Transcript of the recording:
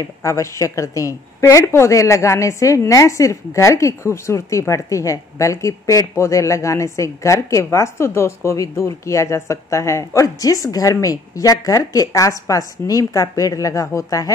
अवश्य कर दें। पेड़ पौधे लगाने से न सिर्फ घर की खूबसूरती बढ़ती है, बल्कि पेड़ पौधे लगाने से घर के वास्तु दोष को भी दूर किया जा सकता है। और जिस घर में या घर के आसपास नीम का पेड़ लगा होता है,